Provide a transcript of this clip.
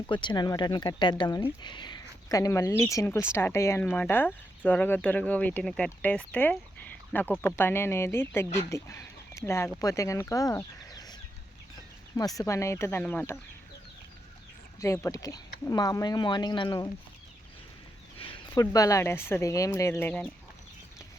వచ్చాను అనమాట వాటిని కట్టేద్దామని. కానీ మళ్ళీ చినుకులు స్టార్ట్ అయ్యాయి అనమాట. త్వరగా త్వరగా వీటిని కట్టేస్తే నాకు ఒక పని అనేది తగ్గిద్ది, లేకపోతే కనుక మస్తు పని అవుతుంది అనమాట రేపటికి. మా అమ్మాయి మార్నింగ్ నన్ను ఫుట్బాల్ ఆడేస్తుంది, ఏం లేదులే కానీ.